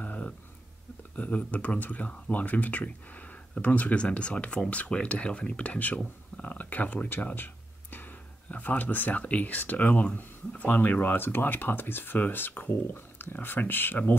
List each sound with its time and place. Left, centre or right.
0.0 s a sound: left
1.1 s speech: left
7.3 s speech: left